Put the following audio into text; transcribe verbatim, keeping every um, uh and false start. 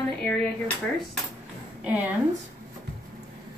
The area here first, and.